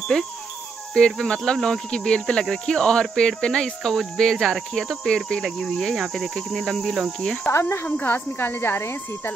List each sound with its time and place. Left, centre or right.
0.9 s speech: centre
3.8 s cricket: centre
4.2 s speech: centre
5.4 s cricket: centre
7.6 s speech: left